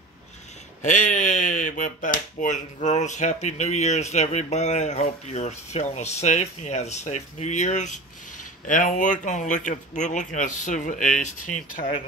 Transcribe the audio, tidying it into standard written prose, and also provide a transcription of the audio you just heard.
Hey, we're back, boys and girls. Happy New Year's to everybody. I hope you're feeling safe and you had a safe New Year's. And we're looking at Silver Age Teen Titans.